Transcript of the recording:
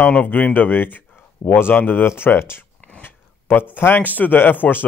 Town of Grindavik was under the threat. But thanks to the efforts